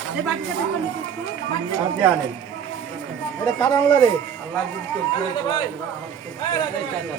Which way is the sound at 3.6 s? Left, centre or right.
Centre.